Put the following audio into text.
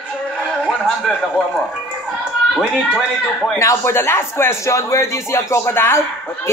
100 nakuha mo. We need 22 points. Now for the last question, where do you see a crocodile?